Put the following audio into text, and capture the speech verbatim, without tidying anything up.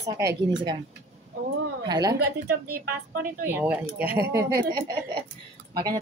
Kayak gini sekarang. Oh, enggak dicop di paspor itu ya? Mau ya, iya. Makanya.